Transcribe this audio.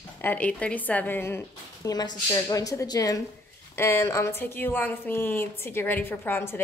At 8:37, me and my sister are going to the gym, and I'm gonna take you along with me to get ready for prom today.